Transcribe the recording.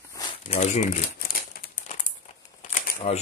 Ajunge.